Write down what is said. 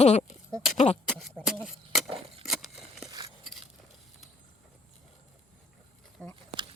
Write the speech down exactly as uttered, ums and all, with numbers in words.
เปิดให้กัน